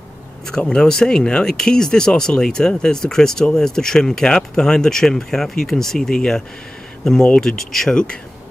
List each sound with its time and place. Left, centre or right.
0.5 s speech: centre